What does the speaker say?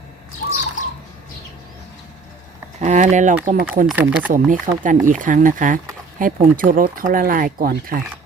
ค่ะแล้วเราก็มาคนส่วนผสมให้เข้ากันอีกครั้งนะคะ ให้ผงชูรสเขาละลายก่อนค่ะ